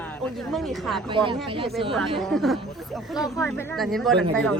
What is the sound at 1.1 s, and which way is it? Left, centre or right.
Speech, right.